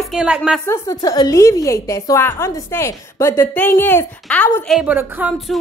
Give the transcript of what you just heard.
Skin like my sister to alleviate that. So I understand. But the thing is, I was able to come to